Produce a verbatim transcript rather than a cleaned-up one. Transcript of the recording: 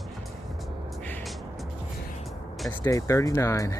That's day thirty-nine.